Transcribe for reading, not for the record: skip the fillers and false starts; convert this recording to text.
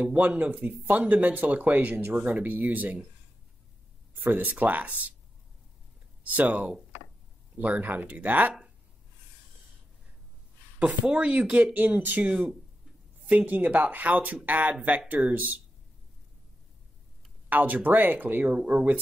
One of the fundamental equations we're going to be using for this class. So learn how to do that. Before you get into thinking about how to add vectors algebraically or with